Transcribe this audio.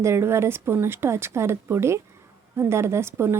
2.5 ಸ್ಪೂನಷ್ಟು ಅಚ್ಕಾರದ ಪುಡಿ, ಒಂದು ಅರ್ಧ ಸ್ಪೂನ್.